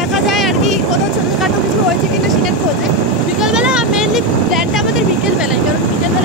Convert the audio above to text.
দেখা যায় আর কি কোথাও ছোটোখাটো কিছু হয়েছে কিনা সেটার খোঁজে। বিকালবেলা মেনলি প্ল্যানটা আমাদের বিকেলবেলায়, কারণ বিকেলবেলা।